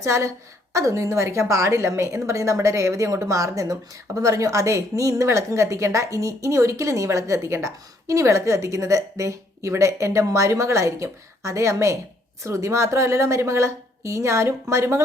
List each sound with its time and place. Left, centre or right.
0.0 s a woman's voice: right